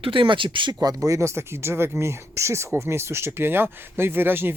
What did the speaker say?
Tutaj macie przykład, bo jedno z takich drzewek mi przyschło w miejscu szczepienia, no i wyraźnie